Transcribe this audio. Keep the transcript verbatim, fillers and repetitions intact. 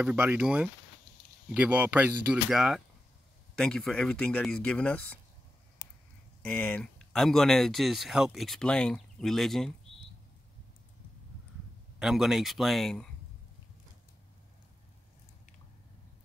Everybody doing? Give all praises due to God. Thank you for everything that he's given us. And I'm gonna just help explain religion. And I'm gonna explain